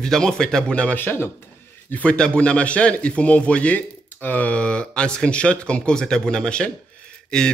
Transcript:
Évidemment, il faut être abonné à ma chaîne. Il faut être abonné à ma chaîne. Il faut m'envoyer un screenshot comme quoi vous êtes abonné à ma chaîne. Et